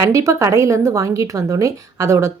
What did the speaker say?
கண்டிப்பாக கடையிலேருந்து வாங்கிட்டு வந்தோடனே அதோட